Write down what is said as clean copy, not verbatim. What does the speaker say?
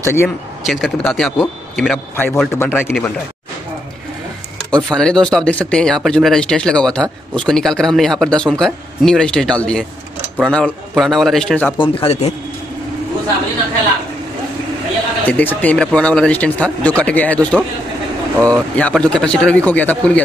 चलिए हम चेंज करके बताते हैं आपको कि मेरा 5 वोल्ट बन रहा है कि नहीं बन रहा है। और फाइनली दोस्तों आप देख सकते हैं यहाँ पर जो मेरा रेजिस्टेंस लगा हुआ था उसको निकाल कर हमने यहाँ पर 10 ओम का न्यू रेजिस्टेंस डाल दिए। पुराना वाला रेजिस्टेंस आपको हम दिखा देते हैं। ये देख सकते हैं मेरा पुराना वाला रेजिस्टेंस था जो कट गया है दोस्तों। और यहाँ पर जो कैपेसिटर वीक हो गया था, फूल गया।